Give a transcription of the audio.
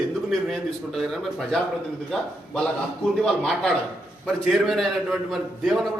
ఎందుకు నిర్ణయం తీసుకుంటారు? మరి ప్రజాప్రతినిధులుగా వాళ్ళకి హక్కు ఉంది, వాళ్ళు మాట్లాడాలి. మరి చైర్మన్ అయినటువంటి మరి దేవన్న కూడా.